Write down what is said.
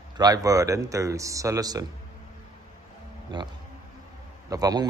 Driver đến từ Solution. Đó. Đập vào mắt.